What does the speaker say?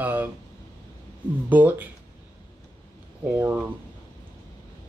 book or